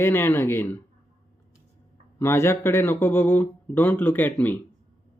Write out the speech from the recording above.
And again. माझ्याकडे नको बघू. Don't look at me.